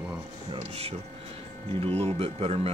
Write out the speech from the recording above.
Well, here, I'll just show. Need a little bit better